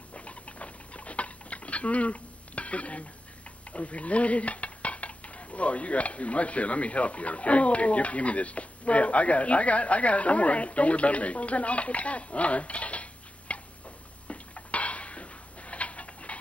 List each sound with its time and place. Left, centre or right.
0.1 s rodents: left
3.7 s cutlery: left
14.2 s dishes: left